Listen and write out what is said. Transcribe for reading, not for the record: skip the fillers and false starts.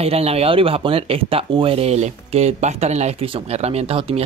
A ir al navegador y vas a poner esta URL que va a estar en la descripción, herramientas